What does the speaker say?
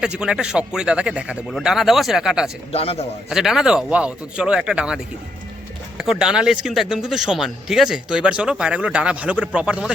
যে কোনো একটা শখ করে দাদাকে দেখাতে বলবো। ডানা দেওয়া আছে না কাটা আছে? ডানা দেওয়া আছে। আচ্ছা, ডানা দেওয়া, ওয়াও। তো চলো একটা ডানা দেখিয়ে দিই। দেখো ডানা লেজ কিন্তু একদম কিন্তু সমান, ঠিক আছে? তো এবার চলো পায়রাগুলো ডানা ভালো করে প্রপার তোমাদের।